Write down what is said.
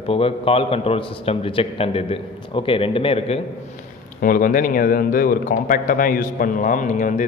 போக call control system reject and இது okay ரெண்டுமே இருக்குது. உங்களுக்கு வந்து நீங்கள் அது வந்து ஒரு காம்பேக்டாக தான் யூஸ் பண்ணலாம். நீங்கள் வந்து.